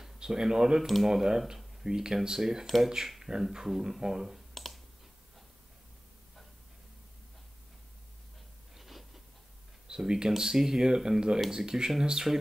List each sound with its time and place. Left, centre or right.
0.0 s speech: centre
8.7 s a sound: centre
9.8 s speech: centre